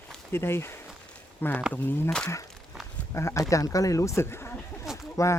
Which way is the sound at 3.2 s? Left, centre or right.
Left.